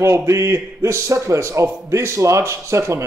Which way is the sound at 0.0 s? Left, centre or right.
Right.